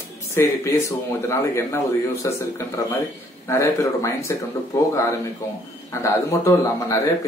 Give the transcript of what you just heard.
சரி பேசுவோம், இதனால என்ன ஒரு யூசஸ் இருக்குன்ற மாதிரி நிறைய பேரோட மைண்ட் செட் வந்து போக ஆரம்பிக்கும். அண்ட் அது மட்டும் இல்லாம நிறைய